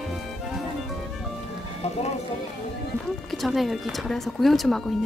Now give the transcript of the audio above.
밥 먹기 전에 여기 절에서 구경 좀 하고 있는.